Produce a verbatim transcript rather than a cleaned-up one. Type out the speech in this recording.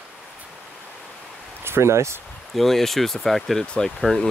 It's pretty nice. The only issue is the fact that it's like currently